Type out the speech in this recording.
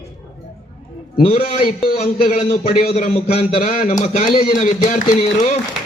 120 ಅಂಕಗಳನ್ನು ಪಡೆಯೋದರ ಮುಖಾಂತರ ನಮ್ಮ ಕಾಲೇಜಿನ ವಿದ್ಯಾರ್ಥಿನಿಯರು.